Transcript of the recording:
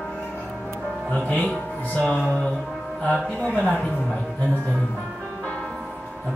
Okay, so, kinuha ba natin yung mic? Ano dyan yung mic?